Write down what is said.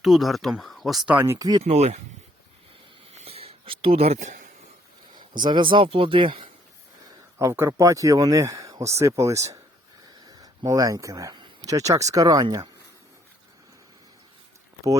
Штутгартом останні квітнули. Штутгарт зав'язав плоди, а в Карпатії вони осипались маленькими. Чачакська рання. По